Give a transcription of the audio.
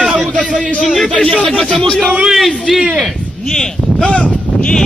Могу до своей жены доехать, потому что вы здесь! Нет. Да. Нет.